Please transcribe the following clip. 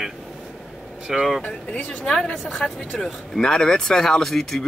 Zo. En dus na de wedstrijd gaat hij weer terug. Na de wedstrijd halen ze die tribune.